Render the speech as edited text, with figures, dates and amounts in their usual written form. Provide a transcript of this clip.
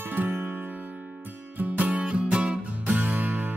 (no speech)